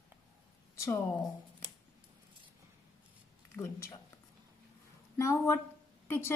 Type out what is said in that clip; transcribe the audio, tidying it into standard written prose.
Chalk. Good job. Now what picture?